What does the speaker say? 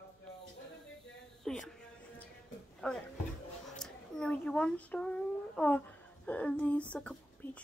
So yeah. Okay. I'm gonna read you one story, or at least a couple pages.